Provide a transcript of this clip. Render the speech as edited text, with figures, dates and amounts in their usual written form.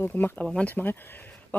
So gemacht, aber manchmal